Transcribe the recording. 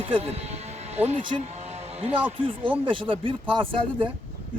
Dikkat edin. Onun için 1615 ya da bir parselde de.